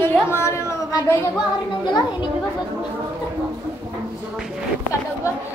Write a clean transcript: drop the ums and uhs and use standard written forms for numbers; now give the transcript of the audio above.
Iya. Kemarin lah Bapak. Kadonya gua Arin Angela ini juga buat gua. Kado gua.